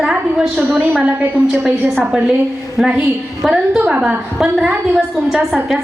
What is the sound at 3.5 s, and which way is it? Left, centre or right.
A woman's voice, centre.